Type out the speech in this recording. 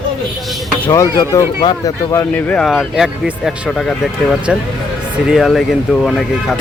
ঝোল যতবার ততবার নেবে। আর এক পিস 100 টাকা দেখতে পাচ্ছেন সিরিয়ালে কিন্তু অনেকেই খাচ্ছে।